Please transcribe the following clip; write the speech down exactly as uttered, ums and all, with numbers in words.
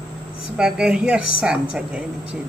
Sebagai hiasan saja ini cili.